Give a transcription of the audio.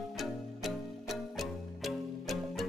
(no speech)